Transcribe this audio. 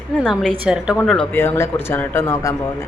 ഇന്ന് നമ്മൾ ഈ ചിരട്ട കൊണ്ടുള്ള ഉപയോഗങ്ങളെക്കുറിച്ചാണ് കേട്ടോ നോക്കാൻ പോകുന്നത്.